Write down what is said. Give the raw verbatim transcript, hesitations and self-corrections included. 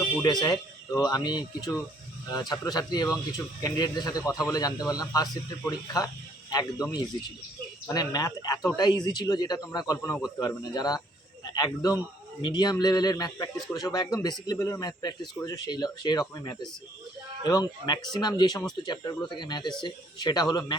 Food এসআইয়ের। তো আমি কিছু আহ, ছাত্রছাত্রী এবং কিছু ক্যান্ডিডেটদের সাথে কথা বলে জানতে পারলাম, ফার্স্ট শিফটের পরীক্ষা একদমই ইজি ছিল। মানে ম্যাথ এতটাই ইজি ছিল যেটা তোমরা কল্পনাও করতে পারবে না। যারা একদম মিডিয়াম লেভেলের ম্যাথ প্র্যাকটিস করেছো বা একদম বেসিক লেভেলের ম্যাথ প্র্যাকটিস করেছো, সেই ল- সেই রকমই ম্যাথ এসছে। এবং ম্যাক্সিমাম যে সমস্ত চ্যাপ্টারগুলো থেকে ম্যাথ এসছে, সেটা হলো।